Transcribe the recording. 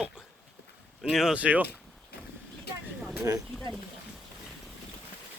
안녕하세요. 비단잉어. 네. 비단잉어.